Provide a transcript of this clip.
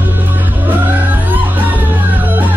(no speech)